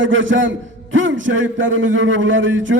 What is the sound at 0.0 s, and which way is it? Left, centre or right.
A man's voice, right.